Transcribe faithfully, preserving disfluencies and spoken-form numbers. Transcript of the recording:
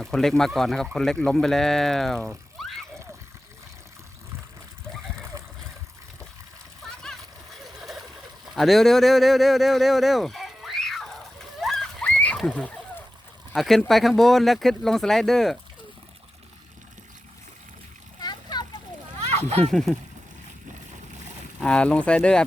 คนเล็กมาก่อนนะครับ คนเล็กล้มไปแล้ว อ่ะเร็วเร็วเร็วเร็วเร็วเร็วเร็วเร็ว อ่ะขึ้นไปข้างบนแล้วขึ้นลงสไลเดอร์ น้ำเข้าจมูก อ่าลงสไลเดอร์.